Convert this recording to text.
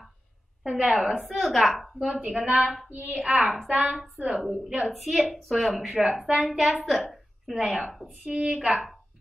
现在有了4个，一共几个呢？1、2、3、4、5、6、7，所以我们是3加4，现在有7个。